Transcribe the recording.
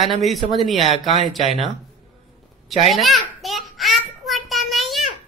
China मेरी समझ नहीं आया, कहाँ है चाइना? चाइना आपको पता नहीं है।